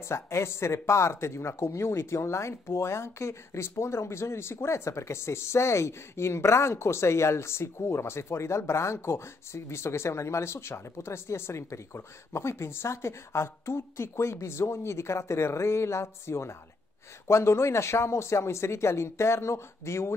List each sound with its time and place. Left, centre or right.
0.1 s speech: left